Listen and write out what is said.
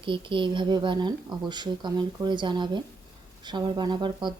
কে কে এইভাবে বানান অবশ্যই কমেন্ট করে জানাবেন। সবার বানাবার পদ্ধতি।